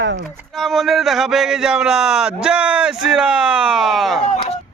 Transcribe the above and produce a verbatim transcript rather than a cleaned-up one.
রাম মন্দিরে দেখা পেয়ে গেছি আমরা। জয় শ্রীরাম।